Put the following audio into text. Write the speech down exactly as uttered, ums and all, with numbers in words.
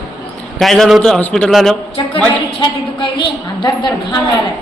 काय झालं होतं हॉस्पिटलला आल्यावर? चक्कर आली, छाती दुखायली आणि दर दर घाम आला.